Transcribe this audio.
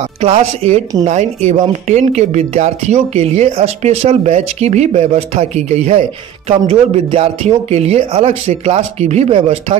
Class 8, 9 एवं 10 के विद्यार्थियों के लिए स्पेशल बैच की भी व्यवस्था की गई है। कमजोर विद्यार्थियों के लिए अलग से क्लास की भी व्यवस्था।